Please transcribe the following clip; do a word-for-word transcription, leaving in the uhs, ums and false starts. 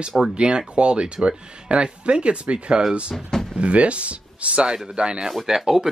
Organic quality to it. And I think it's because this side of the dinette with that open